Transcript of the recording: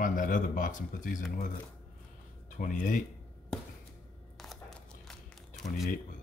Find that other box and put these in with it. 28. 28 with